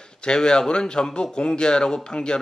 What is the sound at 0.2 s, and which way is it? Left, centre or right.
Speech, left.